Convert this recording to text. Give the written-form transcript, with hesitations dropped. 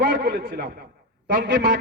কোলে ছিলাম, তখন কি মা?